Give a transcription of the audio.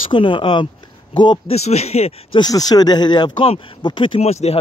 Just gonna go up this way just to show that they have come, but pretty much they have.